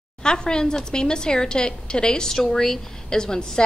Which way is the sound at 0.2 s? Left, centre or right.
Centre.